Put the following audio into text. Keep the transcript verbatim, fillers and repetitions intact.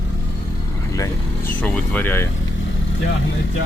Глянь, що витворяє. Тягне, тягне.